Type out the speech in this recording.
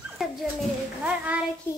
सब्जियाँ मेरे घर आ रखी।